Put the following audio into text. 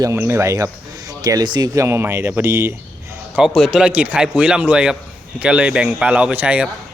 รื่องมันไม่ไหวครับ แกเลยซื้อเครื่องมาใหม่แต่พอดี เขาเปิดธุรกิจขายปุ๋ยร่ำรวยครับก็เลยแบ่งปลาเราไปใช้ครับ